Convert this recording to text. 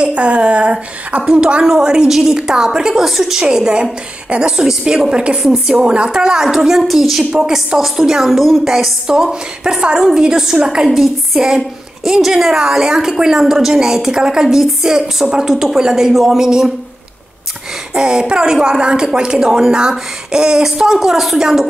Appunto hanno rigidità, perché cosa succede? E adesso vi spiego perché funziona. Tra l'altro vi anticipo che sto studiando un testo per fare un video sulla calvizie in generale, anche quella androgenetica, la calvizie soprattutto quella degli uomini, però riguarda anche qualche donna, e sto ancora studiando.